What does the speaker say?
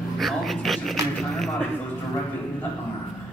All the tension from your entire body flows directly into the arm.